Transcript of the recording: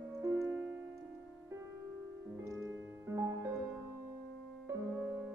(no speech)